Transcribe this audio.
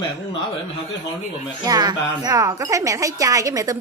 Mẹ cũng nói vậy, mẹ không cái hôn của mẹ cái hôn ba mẹ. Có thấy mẹ thấy chai cái mẹ tôm.